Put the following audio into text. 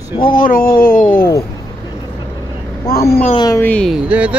Moro! Mamma mia!